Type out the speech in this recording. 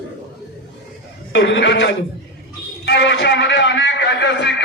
वर्षामध्ये अनेक ऐतिहासिक.